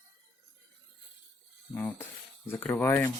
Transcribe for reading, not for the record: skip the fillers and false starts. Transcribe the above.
Вот, закрываем.